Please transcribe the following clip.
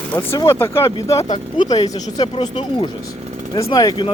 Оце во така біда, так путається, що це просто ужас. Не знаю, як він.